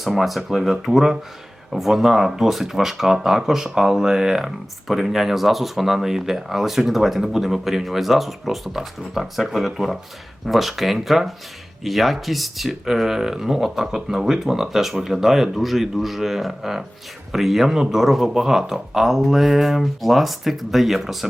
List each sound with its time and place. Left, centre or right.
0.0 s speech: centre